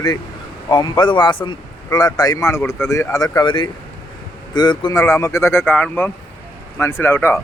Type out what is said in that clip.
ഒരു 9 മാസം ഉള്ള ടൈമാണ് കൊടുത്തത്. അതൊക്കെ അവർ തീർക്കുന്നുള്ള നമുക്കിതൊക്കെ കാണുമ്പം മനസ്സിലാവും കേട്ടോ.